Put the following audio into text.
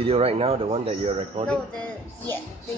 Video right now, the one that you're recording? No, the.